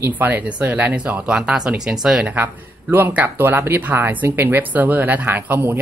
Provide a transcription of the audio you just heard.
Infrared Sensor และในส่วนของตัว Ultrasonic Sensor นะครับร่วมกับตัว Raspberry Pi ซึ่งเป็นเว็บเซิร์ฟเวอร์และฐานข้อมูลที่